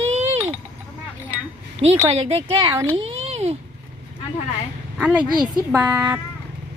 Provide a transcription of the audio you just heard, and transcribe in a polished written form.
นี่ข่อยอยากได้แก้วนี่ อันเท่าไหร่ อันละ20 บาท.